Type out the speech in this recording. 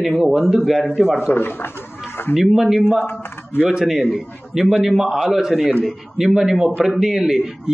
ನಿಮಗೆ ಒಂದು ಗ್ಯಾರಂಟಿ ಮಾಡ್ಕೋಬೇಕು. ನಿಮ್ಮ ನಿಮ್ಮ ಯೋಚನೆಯಲ್ಲಿ, ನಿಮ್ಮ ನಿಮ್ಮ ಆಲೋಚನೆಯಲ್ಲಿ, ನಿಮ್ಮ ನಿಮ್ಮ ಪ್ರಜ್ಞೆಯಲ್ಲಿ.